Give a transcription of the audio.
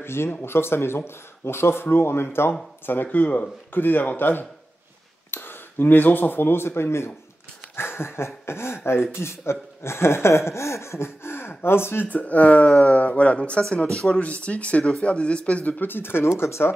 Cuisine, on chauffe sa maison, on chauffe l'eau en même temps, ça n'a que des avantages. Une maison sans fourneau, c'est pas une maison. Allez, pif, hop. Ensuite, voilà, donc ça c'est notre choix logistique, c'est de faire des espèces de petits traîneaux comme ça.